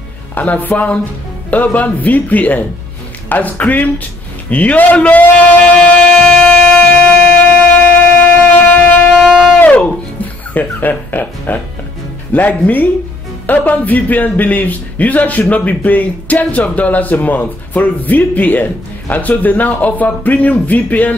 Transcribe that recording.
And I found UrbanVPN. I screamed, YOLO! Like me, UrbanVPN believes users should not be paying tens of dollars a month for a VPN, and so they now offer premium VPN.